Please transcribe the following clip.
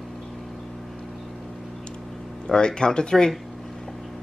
All right, count to 3.